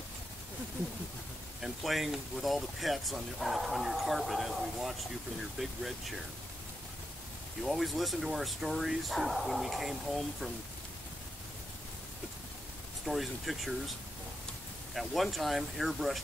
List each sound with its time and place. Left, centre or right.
1.6 s speech: centre
7.6 s speech: centre
13.0 s speech: centre
15.0 s speech: centre